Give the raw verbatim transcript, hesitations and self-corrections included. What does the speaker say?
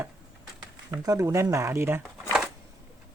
มันก็ดูแน่นหนาดีนะ